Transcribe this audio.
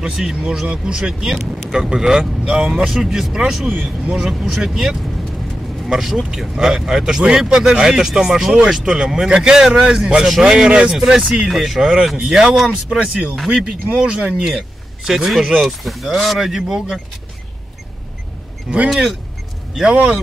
Спросить, можно кушать, нет? Как бы да. Да, в маршрутке спрашивают, можно кушать, нет? Маршрутки? Да. А это что? Вы подождите, а это что, маршрутка, что ли? Мы Какая разница? Большая Вы меня разница. Спросили. Большая разница. Я вам спросил, выпить можно, нет? Сядьте, пожалуйста. Да, ради бога. Ну. Вы мне... Я вам...